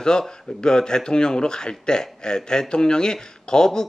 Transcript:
뭐 대통령으로 갈 때 대통령이 거부.